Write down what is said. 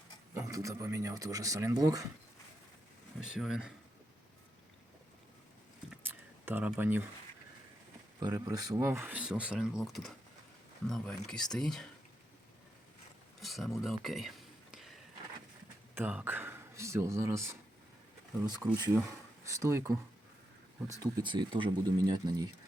О, тут я поміняв теж салінблок. Ось він. Тарабанів перепресував. Все, салінблок тут новенький стоїть. Все буде окей. Так, все, зараз розкручую стойку. От ступиці, теж буду міняти на ній.